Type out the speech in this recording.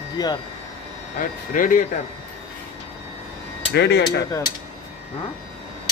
GR. Radiator. Radiator.